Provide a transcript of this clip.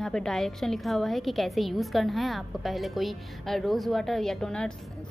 यहाँ पे डायरेक्शन लिखा हुआ है कि कैसे यूज़ करना है। आपको पहले कोई रोज़ वाटर या टोनर।